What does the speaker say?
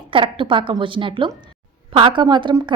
Correct పాకం వచ్చినట్లు. పాకం మాత్రం.